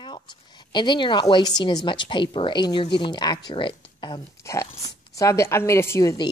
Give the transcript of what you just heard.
And then you're not wasting as much paper and you're getting accurate cuts. So I've made a few of these.